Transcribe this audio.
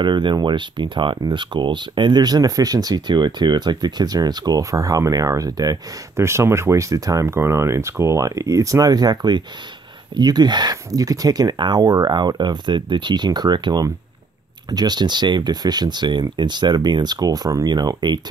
Than what is being taught in the schools. And there's an efficiency to it too. It's like the kids are in school for how many hours a day. There's so much wasted time going on in school. It's not exactly, you could take an hour out of the teaching curriculum just in saved efficiency instead of being in school from, 8